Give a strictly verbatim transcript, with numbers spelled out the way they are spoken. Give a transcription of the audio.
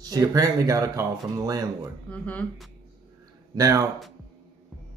She apparently got a call from the landlord. Mm-hmm. Now,